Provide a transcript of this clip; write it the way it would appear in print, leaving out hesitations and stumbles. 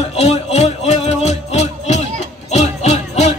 โอ้ยโอ้ยโอ้ยโอ้ยโอ้ยโอ้ยโอ้ยโอ้ยโอ้ย